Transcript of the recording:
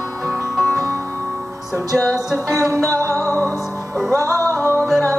So just a few no's are all that I